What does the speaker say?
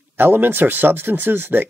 Elements are substances that